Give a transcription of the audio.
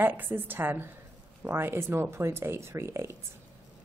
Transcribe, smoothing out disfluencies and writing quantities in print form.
X is 10, Y is 0.838.